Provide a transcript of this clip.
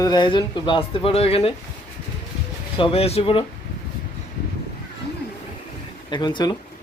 আয়োজন, তোমরা আসতে পারো এখানে, সবাই এসে পড়ো। এখন চলো।